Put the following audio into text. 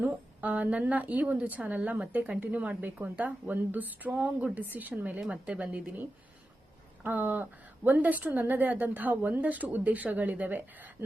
ನನ್ನ ಈ ಒಂದು ಚಾನೆಲ್ನ ಮತ್ತೆ ಕಂಟಿನ್ಯೂ ಮಾಡಬೇಕು ಅಂತ ಒಂದು ಸ್ಟ್ರಾಂಗ್ ಡಿಸಿಷನ್ ಮೇಲೆ ಮತ್ತೆ ಬಂದಿದ್ದೀನಿ. ಒಂದಷ್ಟು ನನ್ನದೇ ಆದಂತಹ ಒಂದಷ್ಟು ಉದ್ದೇಶಗಳಿದಾವೆ.